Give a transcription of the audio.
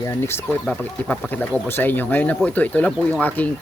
Yan, next po ipapakita ko po sa inyo. Ngayon na po ito lang po yung aking